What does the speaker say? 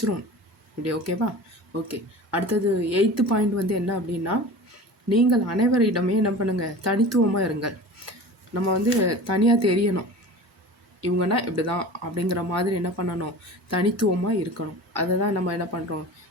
இப்படி ஓகேவா? ஓகே. அடுத்தது எயித்து பாயிண்ட் வந்து என்ன அப்படின்னா, நீங்கள் அனைவரிடமே என்ன பண்ணுங்கள், தனித்துவமாக இருங்கள். நம்ம வந்து தனியாக தெரியணும், இவங்கன்னா இப்படி தான் அப்படிங்கிற மாதிரி என்ன பண்ணணும், தனித்துவமாக இருக்கணும். அதை தான் நம்ம என்ன பண்ணுறோம்.